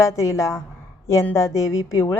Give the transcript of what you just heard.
नवरात्रीला यंदा देवी पिवळ्या.